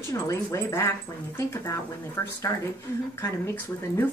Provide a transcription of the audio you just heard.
Originally, way back when you think about when they first started, kind of mixed with a new